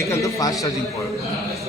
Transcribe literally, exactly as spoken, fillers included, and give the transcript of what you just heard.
ವೆಹಿಕಲ್ದು fast charging point.